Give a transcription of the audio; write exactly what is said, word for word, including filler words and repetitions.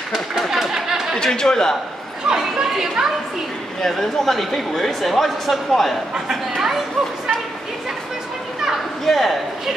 Did you enjoy that? Oh, it's bloody amazing. Yeah, but there's not many people here, is there? Why is it so quiet? Hey, what was that? Is that the first one you've done? Yeah.